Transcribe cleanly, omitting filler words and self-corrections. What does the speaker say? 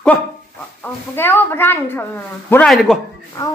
过。我不给，我不让你吃了吗？不让你过。啊。